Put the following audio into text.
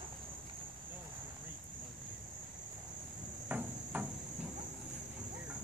No, reach.